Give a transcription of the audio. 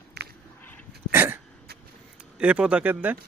ए पौधा केदे?